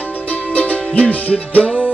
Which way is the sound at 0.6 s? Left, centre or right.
Left.